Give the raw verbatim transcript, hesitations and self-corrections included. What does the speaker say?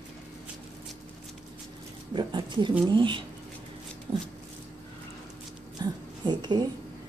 برقها كتير منيح هيك.